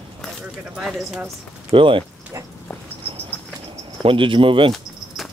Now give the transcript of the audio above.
That we're gonna buy this house. Really? Yeah. When did you move in?